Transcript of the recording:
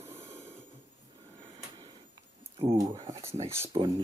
Ooh, that's a nice sponge.